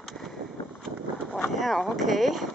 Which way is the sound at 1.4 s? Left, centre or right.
Centre.